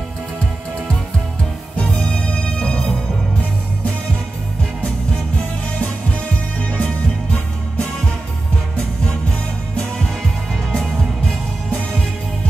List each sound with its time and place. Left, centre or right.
1.9 s music: centre
5.8 s music: left
10.7 s music: centre